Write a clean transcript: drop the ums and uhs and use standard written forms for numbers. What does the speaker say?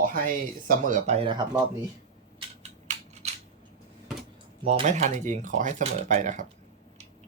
อให้เสมอไปนะครับ รอบนี้ มองไม่ทันจริงๆ ขอให้เสมอไปนะครับ